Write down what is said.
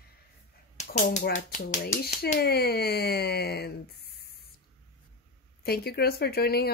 Congratulations. Thank you, girls, for joining.